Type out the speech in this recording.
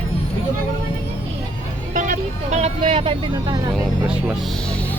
Pangatlo yata yung pinuntahan natin. Mga Christmas.